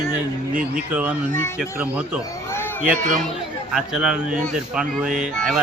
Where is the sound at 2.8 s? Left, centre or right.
Right.